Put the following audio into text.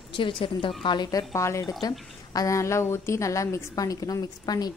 வச்சுருந்த 1/4 லிட்டர் பால் எடுத்து அதை நல்லா ஊற்றி நல்லா மிக்ஸ் பண்ணிக்கணும். மிக்ஸ் பண்ணிவிட்டு.